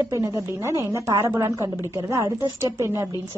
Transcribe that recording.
என்னது அப்படின்னா நான் என்ன பேரபோலான்னு கண்டுபிடிக்கிறது. அடுத்த ஸ்டெப் என்ன அப்படின்னு.